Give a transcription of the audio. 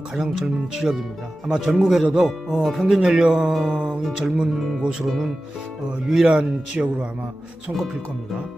가장 젊은 지역입니다. 아마 전국에서도 평균 연령이 젊은 곳으로는 유일한 지역으로 아마 손꼽힐 겁니다.